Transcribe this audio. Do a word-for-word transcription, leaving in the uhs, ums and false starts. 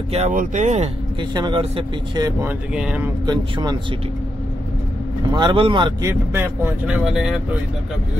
क्या बोलते हैं, किशनगढ़ से पीछे पहुंच गए हैं हम कंचुमन city, marble market में पहुंचने वाले हैं। तो इधर का व्यू।